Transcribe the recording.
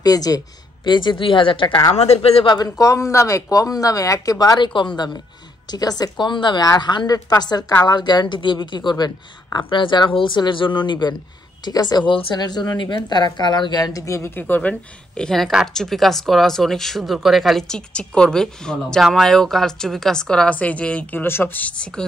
পেজে 2000 টাকা। আমাদের পেজে পাবেন কম দামে, কম দামে, একেবারে কম দামে, ঠিক আছে, কম দামে। আর 100% কালার গ্যারান্টি দিয়ে বিক্রি করবেন আপনারা যারা হোলসেলের জন্য নেবেন, ঠিক আছে, হোলসেলের জন্য নেবেন তারা কালার গ্যারান্টি দিয়ে বিক্রি করবেন। এখানে কারচুপি কাজ করা আছে, অনেক সুন্দর করে, খালি চিকচিক করবে। জামায়ও কারচুপি কাজ করা আছে। এই যে এইগুলো সব সিকোয়েন্স।